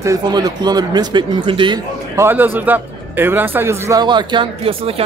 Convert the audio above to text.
Telefonlarıyla kullanabilmeniz pek mümkün değil. Halihazırda evrensel yazıcılar varken piyasada